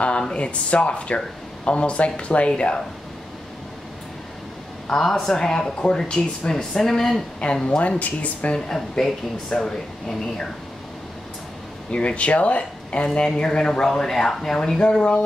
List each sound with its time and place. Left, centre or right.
0.4 s speech: left
4.9 s speech: centre
6.5 s speech: centre
7.6 s speech: left
8.5 s speech: centre
11.9 s speech: left; by 14.8 s centre
14.8 s speech: centre